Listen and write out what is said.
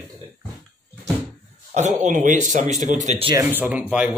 I don't own weights, I'm used to going to the gym, so I don't buy